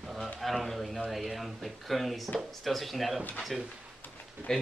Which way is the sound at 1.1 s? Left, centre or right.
Centre.